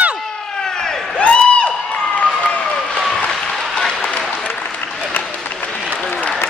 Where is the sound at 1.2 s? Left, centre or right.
Left.